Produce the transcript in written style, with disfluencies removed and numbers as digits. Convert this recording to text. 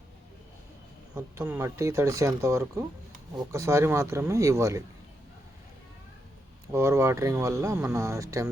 మొత్తం మట్టి తడిసేంత వరకు ఒక్కసారి మాత్రమే ఇవ్వాలి. ఓవర్ వాటరింగ్ వల్ల మన స్టెమ్.